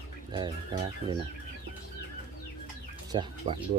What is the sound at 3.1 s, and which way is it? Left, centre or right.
Bird, centre.